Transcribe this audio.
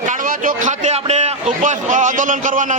કાળવા ચોક ખાતે આપણે ઉપવાસ આંદોલન કરવાના.